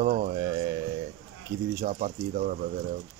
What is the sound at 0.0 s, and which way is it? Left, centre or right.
Horse, right.